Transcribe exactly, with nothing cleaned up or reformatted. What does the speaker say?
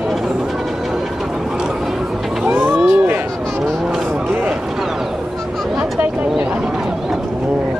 すげえ。反対回転あり。